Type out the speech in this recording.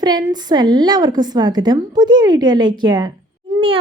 Friends, എല്ലാവർക്കും സ്വാഗതം പുതിയ വീഡിയോയിലേക്ക്. ഇന്ന് ഞാൻ